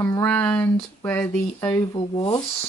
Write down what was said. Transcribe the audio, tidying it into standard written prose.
Come round where the oval was.